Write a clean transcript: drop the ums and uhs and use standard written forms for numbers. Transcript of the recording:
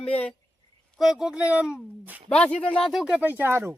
મેં કોઈ કોકને આમ બાસી તો ના થયું કે પૈસા હારું.